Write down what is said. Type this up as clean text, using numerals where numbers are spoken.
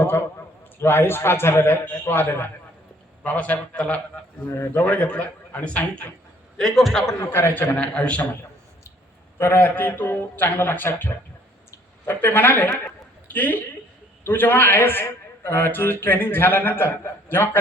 होतं, जो IAS pass झालेला आहे, तो आलेला आहे. बाबासाहेब त्याला जवळ घेतलं आणि सांगितलं, एक गोष्ट आपण करायची म्हणा आयुष्यामध्ये, तर ती तू चांगलं लक्षात ठेव. तर ते म्हणाले की तू जेव्हा IAS ची ट्रेनिंग झाल्यानंतर जेव्हा